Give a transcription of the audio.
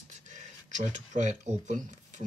Try to pry it open from